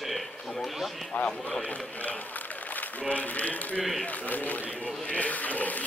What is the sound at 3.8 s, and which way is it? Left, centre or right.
Speech, centre.